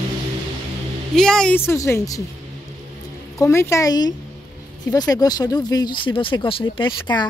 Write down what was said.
E é isso, gente. Comenta aí se você gostou do vídeo, se você gosta de pescar.